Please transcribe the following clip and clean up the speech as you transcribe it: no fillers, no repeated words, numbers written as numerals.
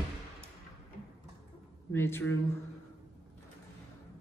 Maid's room.